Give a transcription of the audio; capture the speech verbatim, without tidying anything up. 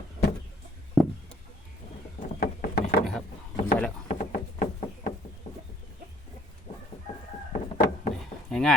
นี่นะครับหมุนได้แล้ว นี่ง่ายๆ